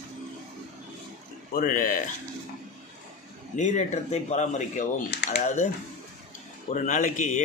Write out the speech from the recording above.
ஒரு நீரேற்றத்தை பராமரிக்கவும். அதாவது ஒரு நாளைக்கு